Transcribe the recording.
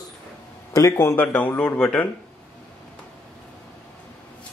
Click on the download button.